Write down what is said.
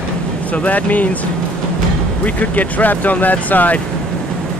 So that means we could get trapped on that side.